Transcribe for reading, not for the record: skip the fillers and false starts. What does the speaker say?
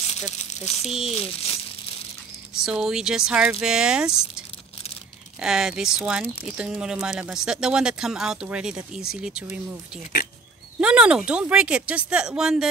The seeds. So we just harvest this one. Itong lumalabas. The one that come out already, that easily to remove, dear. No, no, no. Don't break it. Just that one that.